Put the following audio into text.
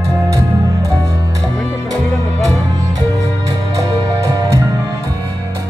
Momento que me digan me paro.